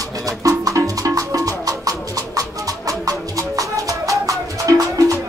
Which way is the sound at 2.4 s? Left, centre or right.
Right.